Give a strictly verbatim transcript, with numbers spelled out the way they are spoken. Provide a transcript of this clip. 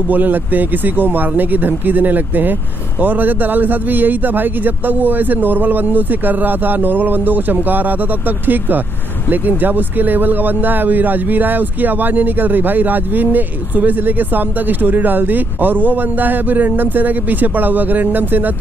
बोलने लगते हैं, किसी को मारने की धमकी देने लगते हैं। और रजत दलाल के साथ भी यही था भाई कि जब तक वो ऐसे नॉर्मल बंदों से कर रहा था, नॉर्मल बंदों को चमका रहा था, तब तक ठीक था, लेकिन जब उसके लेवल का बंदा है, अभी राजवीर आया, उसकी आवाज़ नहीं निकल रही भाई। राजवीर ने सुबह से लेकर शाम तक स्टोरी डाल दी और वो बंदा है अभी रैंडम सेना के पीछे पड़ा हुआ, रैंडम सेना।